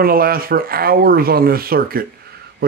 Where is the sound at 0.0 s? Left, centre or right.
Right.